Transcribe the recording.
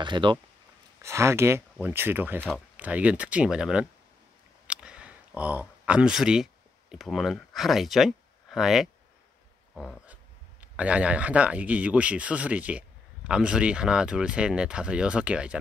그래도 4개 원추리로 해서, 자, 이건 특징이 뭐냐면은 암술이 보면은 하나 있죠? 하나에 아니 하나, 이게 이곳이 수술이지. 암술이 하나, 둘, 셋, 넷, 다섯, 여섯 개가 있잖아.